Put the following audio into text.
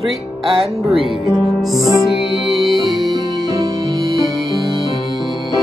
3, and breathe. C.